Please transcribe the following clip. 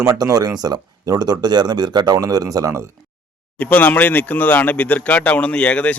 മട്ടം എന്ന് പറയുന്ന സ്ഥലം. ഇതിനോട് തൊട്ട് ചേർന്ന് ബിദർക്ക ടൗൺ എന്ന് വരുന്ന സ്ഥലമാണത്. ഇപ്പോൾ നമ്മൾ ഈ നിൽക്കുന്നതാണ് ബിദർക്ക ടൗണിൽ നിന്ന് ഏകദേശം